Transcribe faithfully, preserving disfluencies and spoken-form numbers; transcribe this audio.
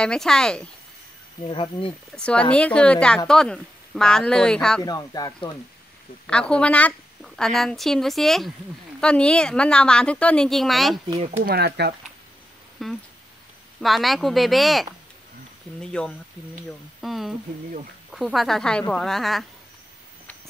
ไม่ใช่ นี่นะครับนี่ ส่วนนี้คือจากต้นบานเลยครับ พี่น้องจากต้น อาครูมนัสอันนั้นชิมดูสิต้นนี้มันเอาหวานทุกต้นจริงๆไหม ตีคู่มนัสครับ หวานไหมครูเบเบ้ พิมพ์นิยมครับพิมพ์นิยม อืม พิมพ์นิยม ครูภาษาไทยบอกนะคะ